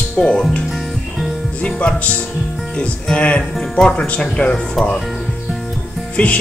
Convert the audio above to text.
Port. Zeeburg is an important center for fishing.